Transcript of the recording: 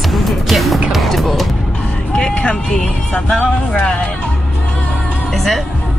Get comfortable. Get comfy. It's a long ride. Is it?